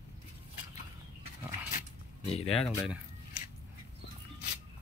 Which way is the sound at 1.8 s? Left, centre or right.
Left.